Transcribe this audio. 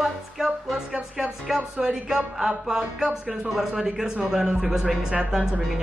What's up, what's up, skap, skap, swadikap, apa kap sekalian semua para swadikers, semoga kalian nonton video gue sebagai kesehatan, sebagai.